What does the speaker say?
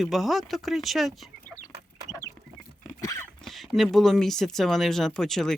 Багато кричать. Не було місяця, вони вже почали.